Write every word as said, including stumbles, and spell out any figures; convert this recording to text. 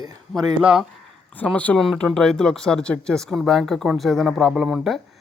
మరి ఇలా సమస్యలు ఉన్నటువంటి రైతులు ఒకసారి చెక్ చేసుకుని బ్యాంక్ అకౌంట్స్ ఏదైనా ప్రాబ్లం ఉంటే.